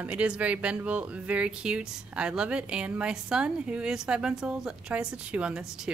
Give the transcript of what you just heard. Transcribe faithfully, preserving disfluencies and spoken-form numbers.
It is very bendable, very cute. I love it, and my son, who is five months old, tries to chew on this too.